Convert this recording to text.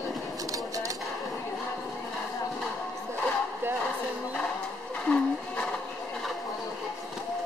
C8 og C9.